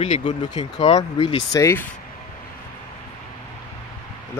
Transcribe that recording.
Really good looking car, really safe.